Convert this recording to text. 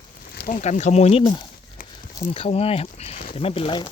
ป้องกันขโมยนิดนึง มันเข้าง่ายครับ แต่ไม่เป็นไร